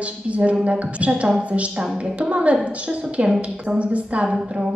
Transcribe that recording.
Wizerunek przeczący sztampie. Tu mamy trzy sukienki, są z wystawy, którą